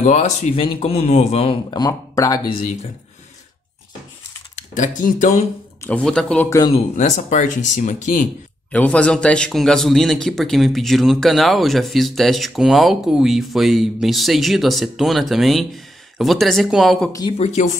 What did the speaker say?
Negócio e vendem como novo. É uma praga isso aí, cara. Daqui então, eu vou estar colocando nessa parte em cima aqui. Eu vou fazer um teste com gasolina aqui, porque me pediram no canal. Eu já fiz o teste com álcool e foi bem sucedido, acetona também. Eu vou trazer com álcool aqui porque eu